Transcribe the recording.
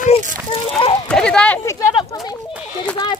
Jedidiah, pick that up for me. Jedidiah,